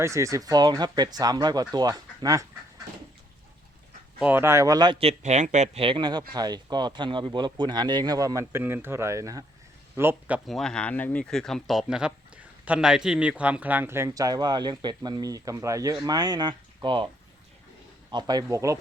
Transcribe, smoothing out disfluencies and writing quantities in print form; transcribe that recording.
140 ฟองครับเป็ด 300 กว่าตัวนะ ก็ได้วันละ7แผง8แผงนะครับไข่ก็ท่านเอาไปบวกลบคูณหารเองนะว่ามันเป็นเงินเท่าไหร่นะฮะ ลบกับหัวอาหารนะนี่คือคำตอบนะครับ ท่านใดที่มีความคลางแคลงใจว่าเลี้ยงเป็ดมันมีกำไรเยอะไหมนะก็ เอาไปบวกลบ